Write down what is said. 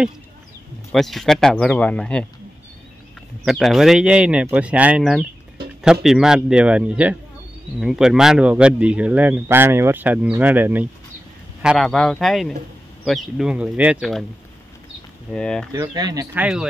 પછી કટા ભરવાના છે. કટા ભરાઈ જાય ને પછી આયના થપ્પી મારી દેવાની છે, ઉપર માંડવો કરી દીધો એટલે ને પાણી વરસાદનું નડે નહીં. સારા ભાવ થાય ને પછી ડુંગળી વેચવાની. જો કઈ ને ખાયું.